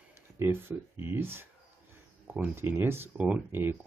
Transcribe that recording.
F is continuous on A.